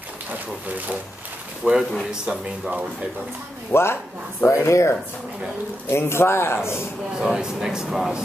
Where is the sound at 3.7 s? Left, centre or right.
Left.